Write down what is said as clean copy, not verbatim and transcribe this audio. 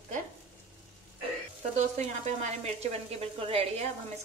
कर। तो दोस्तों यहाँ पे हमारी मिर्ची बनके बिल्कुल रेडी है। अब हम।